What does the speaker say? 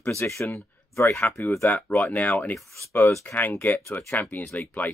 Position. Very happy with that right now. And if Spurs can get to a Champions League place,